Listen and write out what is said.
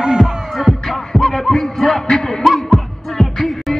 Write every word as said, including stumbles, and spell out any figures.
We hot, when we pop, when that beat drop, you gon' need that. When that beat.